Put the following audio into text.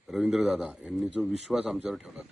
रवींद्रदादा यांनी जो विश्वास आमच्यावर ठेवला.